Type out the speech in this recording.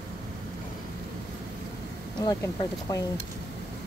I'm looking for the queen.